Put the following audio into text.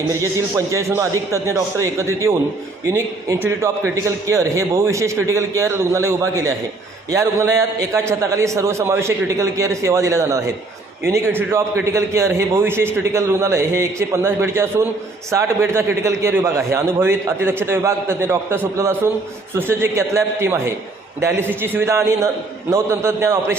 मिरजेतील 45हून अधिक तज्ज्ञ डॉक्टर एकत्रित येऊन Unique Institute of Critical Care हे बहुविशेष क्रिटिकल केअर रुग्णालय उभा केले आहे. या रुग्णालयात एकाच छताखाली सर्वसमावेशक क्रिटिकल केअर सेवा दिल्या जाणार आहेत. Unique Institute of Critical Care हे बहुविशेष क्रिटिकल रुग्णालय हे 150 बेडचे असून 60 बेडचा क्रिटिकल केअर विभाग आहे. अनुभवी अतिदक्षता विभाग तज्ज्ञ डॉक्टर्स उपलब्ध असून सुसज्ज cath lab team आहे. डायलिसिसची सुविधा आणि नवतंत्रज्ञान ऑपरेशन.